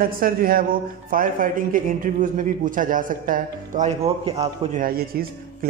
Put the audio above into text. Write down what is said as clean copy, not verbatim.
अक्सर जो है वो फायर फाइटिंग के इंटरव्यूज़ में भी पूछा जा सकता है। तो I hope कि आपको जो है ये चीज़।